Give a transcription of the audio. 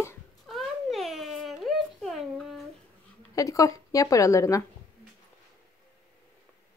Anne lütfen. Hadi koy. Yap aralarına.